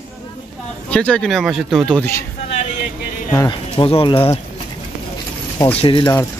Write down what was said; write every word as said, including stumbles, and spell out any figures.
Kecha kuni ham mana shu yerdan o'tdik. Mana bozorlar, hozir sheriklar.